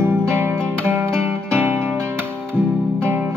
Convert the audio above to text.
(no speech)